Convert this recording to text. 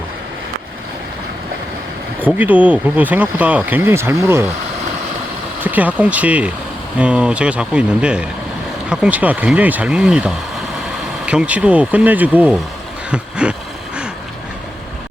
고기도 그리고 생각보다 굉장히 잘 물어요. 특히 학꽁치, 제가 잡고 있는데 학꽁치가 굉장히 잘 뭅니다. 경치도 끝내주고.